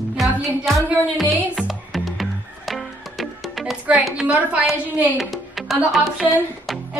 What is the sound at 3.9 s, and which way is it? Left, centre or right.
Speech, right.